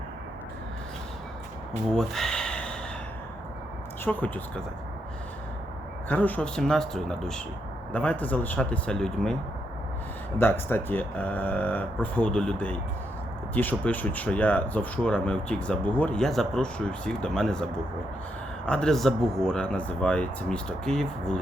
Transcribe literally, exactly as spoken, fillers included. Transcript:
Вот. Що хочу сказати? Хорошого всім настрою на душі. Давайте залишатися людьми. Да, кстати, е, по поводу людей. Ті, що пишуть, що я з офшорами втік за бугор, я запрошую всіх до мене за бугор. Адрес за бугора називається місто Київ, вулиця.